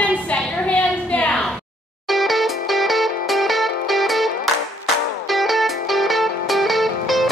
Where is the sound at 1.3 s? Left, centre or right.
Left.